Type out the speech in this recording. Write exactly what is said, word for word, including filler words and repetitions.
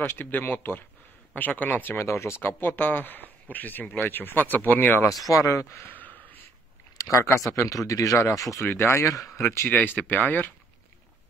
Tip de motor. Așa că n-am să mai dau jos capota, pur și simplu aici în față, pornirea la sfoară, carcasa pentru dirijarea fluxului de aer, răcirea este pe aer.